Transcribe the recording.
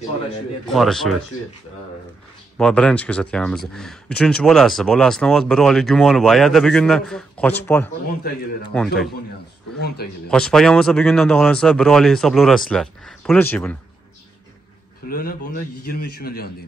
Qora shved. Bu birinchi ko'rsatganimiz. Uchinchi bolasi, bolasini hozir bir oylik gumoni bor. Agarda bugundan qochib qol 10 taga beraman. 10 taga. Ko'p buni ham suti, 10 taga beraman. Qochib qolgan bo'lsa, bugundan xudo xohlasa bir oylik hisoblayverasizlar. Pulichi buni? Pulini buni 23 million deyman.